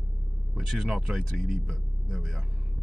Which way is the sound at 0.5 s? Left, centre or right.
Centre.